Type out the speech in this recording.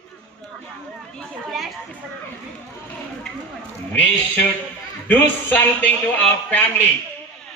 We should do something to our family.